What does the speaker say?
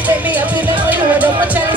Make me happy, make me load up my chalice.